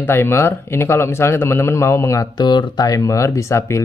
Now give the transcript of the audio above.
Timer, ini kalau misalnya teman-teman mau mengatur timer bisa pilih.